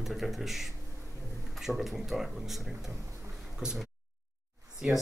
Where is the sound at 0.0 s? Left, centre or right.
Centre.